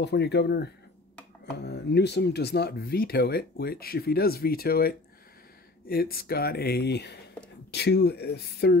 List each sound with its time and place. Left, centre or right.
0.0 s speech: left